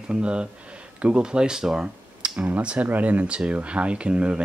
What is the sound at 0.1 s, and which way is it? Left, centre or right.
Speech, centre.